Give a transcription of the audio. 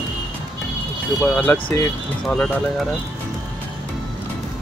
इसके ऊपर अलग से एक मसाला डाला जा रहा है।